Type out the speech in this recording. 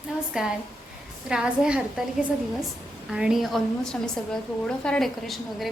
नमस्कार. तर आज आहे हरतालिकेचा दिवस आणि ऑलमोस्ट आम्ही सगळं थोडंफार डेकोरेशन वगैरे.